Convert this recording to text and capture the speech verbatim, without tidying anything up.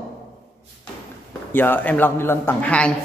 Giờ em Lân đi lên tầng hai.